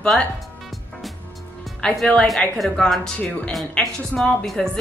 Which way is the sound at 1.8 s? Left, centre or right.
Centre.